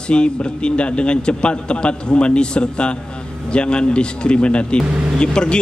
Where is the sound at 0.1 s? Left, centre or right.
Left.